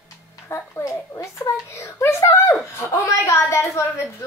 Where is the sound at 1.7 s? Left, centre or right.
Left.